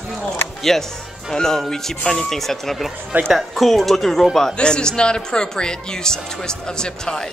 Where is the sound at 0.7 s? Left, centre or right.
Centre.